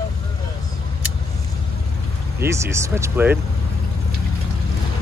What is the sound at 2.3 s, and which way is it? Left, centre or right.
Speech, centre.